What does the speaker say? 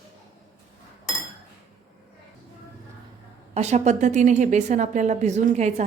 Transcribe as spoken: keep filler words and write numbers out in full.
अशा पद्धतीने हे बेसन आपल्याला भिजवून घ्यायचं.